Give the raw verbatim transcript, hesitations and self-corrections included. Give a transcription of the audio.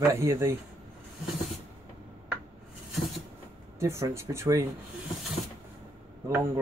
About here the difference between the long